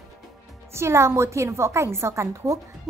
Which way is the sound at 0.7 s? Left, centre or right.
Right.